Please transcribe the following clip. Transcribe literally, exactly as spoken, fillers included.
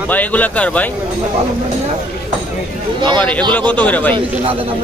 ভাই এগুলা কার ভাই? আবার এগুলা কত করে ভাই?